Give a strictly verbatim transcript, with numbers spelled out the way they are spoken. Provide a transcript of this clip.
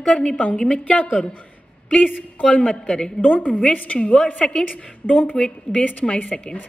कर नहीं पाऊंगी, मैं क्या करूं? प्लीज कॉल मत करें। Don't waste your seconds, don't wait waste my seconds.